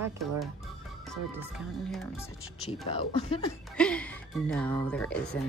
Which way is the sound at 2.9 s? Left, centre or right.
Centre.